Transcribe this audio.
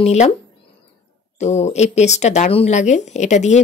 নিলাম। তো এই পেস্টটা দারুণ লাগে, এটা দিয়ে।